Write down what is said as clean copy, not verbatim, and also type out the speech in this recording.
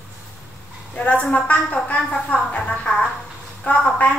เดี๋ยวเราจะมาปั้นตัวก้านฟักทองกันนะคะ ก็เอาแป้ง